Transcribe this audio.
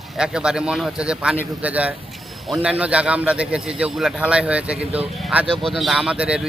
একেবারে মনে হচ্ছে যে পানি ঢুকে যায়। অন্যান্য জায়গা আমরা দেখেছি যে ওগুলো ঢালাই হয়েছে, কিন্তু আজও পর্যন্ত আমাদের এই।